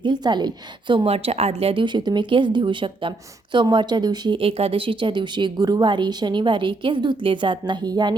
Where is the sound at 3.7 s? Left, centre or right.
Right.